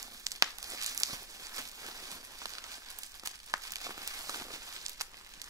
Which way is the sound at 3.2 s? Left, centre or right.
Right.